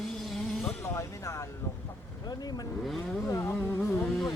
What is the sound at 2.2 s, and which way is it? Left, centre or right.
Speech, left.